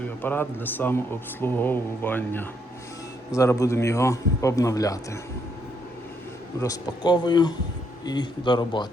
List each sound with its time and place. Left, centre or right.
0.0 s speech: centre
6.6 s speech: centre